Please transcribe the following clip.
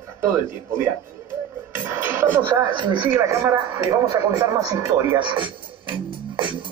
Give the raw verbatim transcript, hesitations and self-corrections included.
Todo el tiempo, mirá. Vamos a, si me sigue la cámara, les vamos a contar más historias.